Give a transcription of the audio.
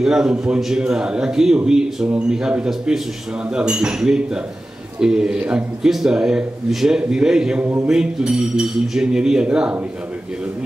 Degrado un po' in generale, anche io qui mi capita spesso, ci sono andato in bicicletta e anche questa è, direi che è un monumento di ingegneria idraulica, perché